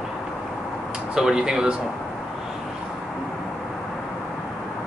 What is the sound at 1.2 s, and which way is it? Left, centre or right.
Speech, centre.